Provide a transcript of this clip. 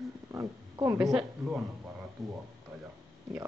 Kumpi se? Luonnonvaratuottaja. Joo.